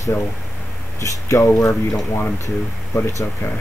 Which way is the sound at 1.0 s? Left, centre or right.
Left.